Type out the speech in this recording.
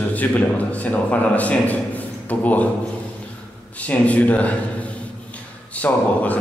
锯不了的。现在我换上了线锯，不过线锯的效果会很。